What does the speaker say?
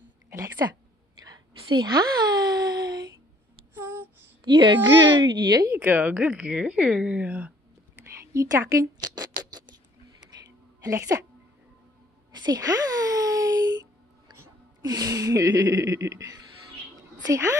Alexa, say hi. Yeah, good. Yeah, you go. Good girl. You talking? Alexa, say hi. Say hi.